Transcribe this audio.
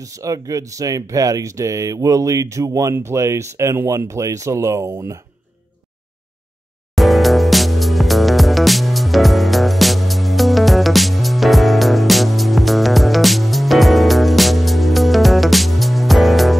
A good St. Patty's Day will lead to one place and one place alone.